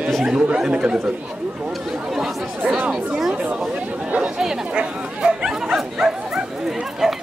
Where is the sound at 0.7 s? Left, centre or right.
Centre.